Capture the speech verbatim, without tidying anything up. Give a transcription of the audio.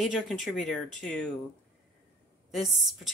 Major contributor to this particular.